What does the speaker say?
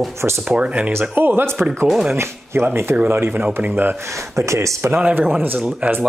For support, and he's like, oh, that's pretty cool. And then he let me through without even opening the case. But not everyone is as